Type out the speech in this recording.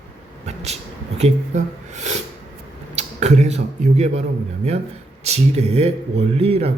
맞지? 오케이? 어? 그래서 이게 바로 뭐냐면 지뢰의 원리라고.